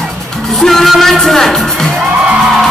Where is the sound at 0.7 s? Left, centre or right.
Centre.